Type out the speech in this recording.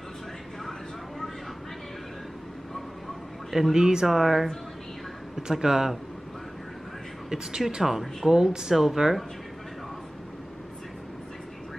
And these are, it's like a, it's two-tone, gold, silver.